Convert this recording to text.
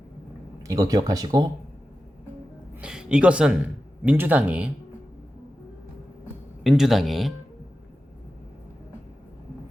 이거 기억하시고 이것은 민주당이.